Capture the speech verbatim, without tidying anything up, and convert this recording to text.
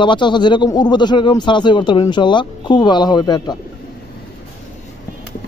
বাচ্চা যেরকম উড়বে তো সেরকম সারাসারি করতে পারবেন ইনশাল্লাহ, খুব ভালো হবে পেয়ারটা।